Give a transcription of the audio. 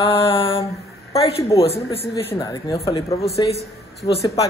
A parte boa, você não precisa investir nada, que nem eu falei pra vocês, se você pagar